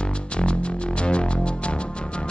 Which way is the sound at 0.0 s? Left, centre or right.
Left.